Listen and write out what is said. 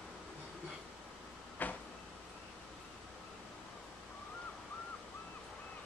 (no speech)